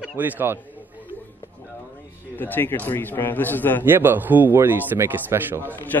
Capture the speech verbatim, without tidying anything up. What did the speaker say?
What are these called? The Tinker threes, bro. This is the... Yeah, but who wore these to make it special?